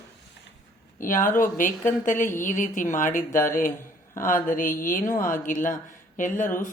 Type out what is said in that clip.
ಯಾರೋ ಬೇಕಂತಲೇ ಈ ರೀತಿ ಮಾಡಿದ್ದಾರೆ. ಆದರೆ ಏನೂ ಆಗಿಲ್ಲ. ಎಲ್ಲರೂ.